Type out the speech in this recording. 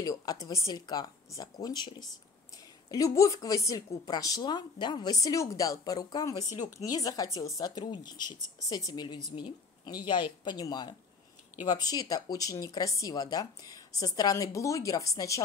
От Василька закончились. Любовь к Васильку прошла, да, Василек дал по рукам, Василек не захотел сотрудничать с этими людьми, я их понимаю. И вообще это очень некрасиво, да, со стороны блогеров сначала.